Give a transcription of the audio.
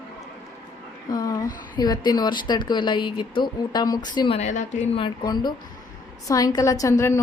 ಇವತ್ತಿನ ವರ್ಷದಡ್ಕು ಎಲ್ಲ ಹೀಗಿತ್ತು. ಊಟ ಮುಗಿಸಿ ಮನೆಯೆಲ್ಲ ಕ್ಲೀನ್ ಮಾಡಿಕೊಂಡು ಸಾಯಂಕಾಲ ಚಂದ್ರನ.